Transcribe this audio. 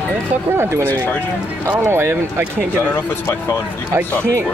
Fuck, we're not doing anything. Charging? I don't know. I haven't. I can't get. I don't know if it's my phone. You can I can't.